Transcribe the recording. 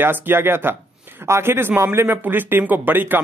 प्रयास किया गया था। आखिर इस मामले में पुलिस टीम को बड़ी।